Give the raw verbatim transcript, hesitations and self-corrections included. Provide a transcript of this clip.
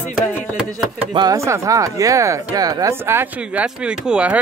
Il a déjà fait des Wow, that sounds hot. Yeah, yeah. That's actually that's really cool. I heard.